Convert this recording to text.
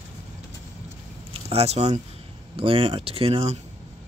Last one, Galarian Articuno.